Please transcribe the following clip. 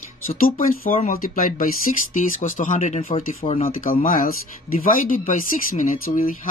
So 2.4 multiplied by 60 is equals to 144 nautical miles divided by 6 minutes. So we